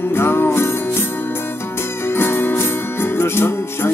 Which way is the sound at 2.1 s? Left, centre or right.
Left.